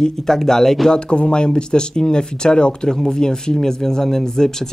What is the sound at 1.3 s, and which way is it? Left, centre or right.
Speech, left.